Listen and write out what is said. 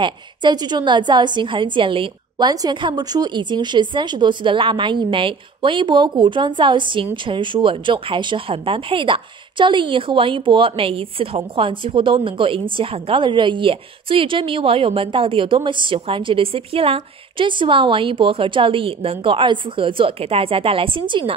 在剧中的造型很减龄，完全看不出已经是30多岁的辣妈一枚。王一博古装造型成熟稳重，还是很般配的。赵丽颖和王一博每一次同框几乎都能够引起很高的热议，足以证明网友们到底有多么喜欢这对 CP 啦！真希望王一博和赵丽颖能够二次合作，给大家带来新剧呢。